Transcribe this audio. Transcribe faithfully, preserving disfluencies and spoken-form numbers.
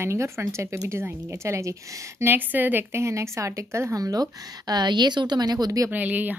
और front side पे भी डिज़ाइनिंग है। चलें जी, नेक्स्ट देखते हैं, नेक्स्ट आर्टिकल हम लोग। ये सूट तो मैंने खुद भी अपने लिए यहाँ।